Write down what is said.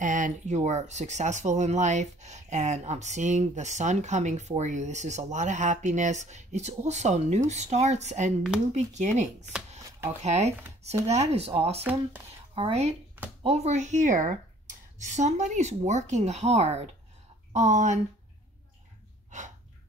And you're successful in life. And I'm seeing the sun coming for you. This is a lot of happiness. It's also new starts and new beginnings. Okay, so that is awesome. All right, over here, somebody's working hard on